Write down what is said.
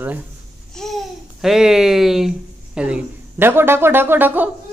हे देखिए, ढको ढको ढको ढको।